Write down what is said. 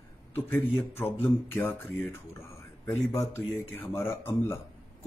तो फिर ये प्रॉब्लम क्या क्रिएट हो रहा है? पहली बात तो ये कि हमारा अमला।